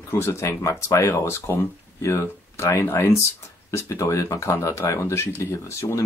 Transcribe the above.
Cruiser Tank Mark II rauskommen. Hier 3 in 1. Das bedeutet, man kann da drei unterschiedliche Versionen